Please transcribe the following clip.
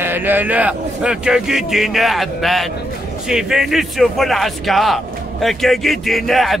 La, la, akka i d-yenna Ɛebban. C'est fini ssufu lɛesker. Akka i d-yenna.